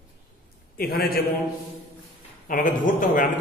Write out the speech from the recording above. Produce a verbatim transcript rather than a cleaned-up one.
এখানে যেমন আমাকে ধরতে হবে, আমি।